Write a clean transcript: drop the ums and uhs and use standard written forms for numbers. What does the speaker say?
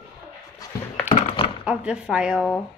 Off the file.